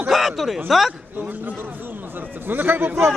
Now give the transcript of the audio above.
Провокатори, так? Ну нехай попробує.